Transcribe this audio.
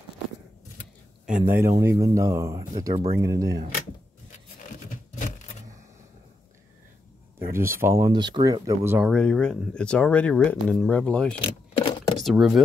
And they don't even know that they're bringing it in. They're just following the script that was already written. It's already written in Revelation. It's the reveal.